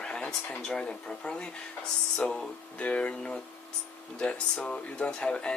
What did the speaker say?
Hands and dry them properly, so they're not that, so you don't have